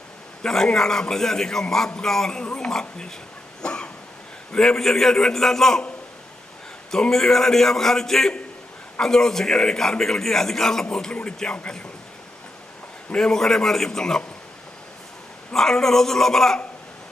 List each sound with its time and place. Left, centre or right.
0.4 s a man's voice: centre
3.6 s cough: centre
4.5 s a man's voice: centre
6.9 s a man's voice: centre
13.1 s a man's voice: centre
15.5 s a man's voice: centre